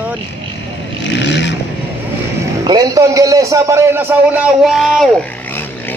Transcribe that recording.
Clinton Gelesa pa rin nasa una. Wow!